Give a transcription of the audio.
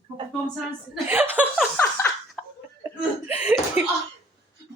Kapitom sensin.